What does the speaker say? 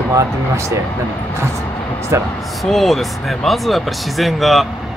回ってみまして、何か感想したら。そうですね、まずはやっぱり自然が。